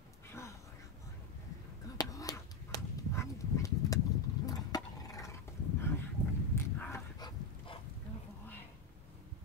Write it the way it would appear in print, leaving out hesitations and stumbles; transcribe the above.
Oh, good boy. Good boy. Good boy.